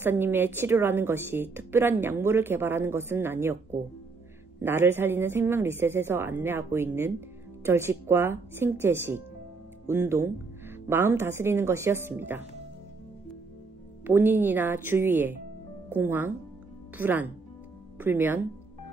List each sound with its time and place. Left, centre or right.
0.0 s a woman's voice: centre
14.0 s a woman's voice: centre